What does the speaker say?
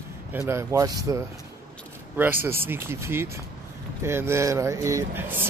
And I watched the rest of Sneaky Pete, and then I ate.